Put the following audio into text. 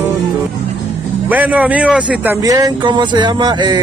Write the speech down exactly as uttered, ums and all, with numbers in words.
Bueno, amigos, y también, ¿cómo se llama? Eh,